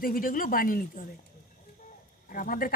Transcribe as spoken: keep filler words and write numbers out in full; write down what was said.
পিঠেগুলো বানিয়ে নিতে হবে। আর আপনাদের।